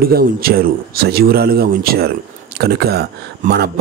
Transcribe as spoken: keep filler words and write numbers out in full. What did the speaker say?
ఉంచారు, సజీవురాలుగా ఉంచారు. కనుక మన.